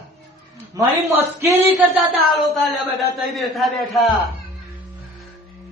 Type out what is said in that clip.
મારી મસ્કરી કરતા હતા આ લોકો લે બધા તઈ બેઠા બેઠા.